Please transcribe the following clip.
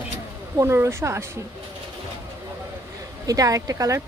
1580। এটা আরেকটা কালার।